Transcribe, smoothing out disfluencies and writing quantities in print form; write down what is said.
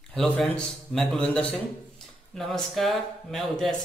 Hello friends, मैं कुलविंदर सिंह। नमस्कार, मैं उदय।